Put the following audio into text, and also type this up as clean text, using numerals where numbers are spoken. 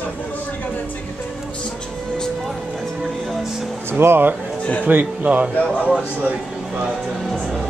It's a lie, complete lie. Yeah, I watched like 5, 10 minutes.